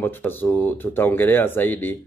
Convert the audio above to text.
Tutaongelea zaidi.